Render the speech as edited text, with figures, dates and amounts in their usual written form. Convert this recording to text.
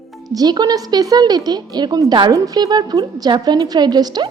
যে কোনো স্পেশাল ডেতে এরকম দারুণ ফ্লেভারফুল জাফরানি ফ্রাইড রাইসটা।